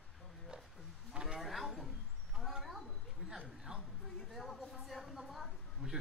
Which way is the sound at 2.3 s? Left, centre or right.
Centre.